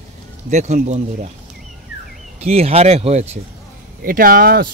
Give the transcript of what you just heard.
দেখুন বন্ধুরা কি হারে হয়েছে। এটা।